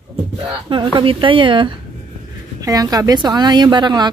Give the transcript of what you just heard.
Heeh, kabita ya. Hayang kabeh soalnya ieu barang laku.